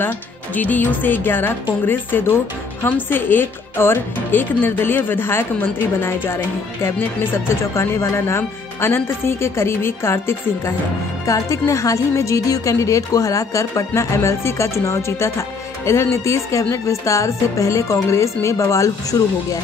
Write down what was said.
JDU से 11, कांग्रेस से 2, हम से 1 और एक निर्दलीय विधायक मंत्री बनाए जा रहे हैं। कैबिनेट में सबसे चौंकाने वाला नाम अनंत सिंह के करीबी कार्तिक सिंह का है। कार्तिक ने हाल ही में जेडीयू कैंडिडेट को हराकर पटना एमएलसी का चुनाव जीता था। इधर नीतीश कैबिनेट विस्तार से पहले कांग्रेस में बवाल शुरू हो गया है।